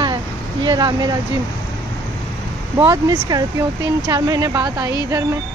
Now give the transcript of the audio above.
ये रहा मेरा जिम। बहुत मिस करती हूँ, 3-4 महीने बाद आई इधर मैं।